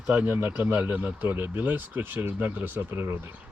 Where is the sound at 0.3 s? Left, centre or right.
Right.